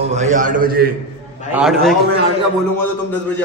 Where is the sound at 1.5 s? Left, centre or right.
Centre.